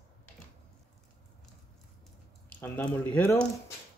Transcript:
Andamos ligero.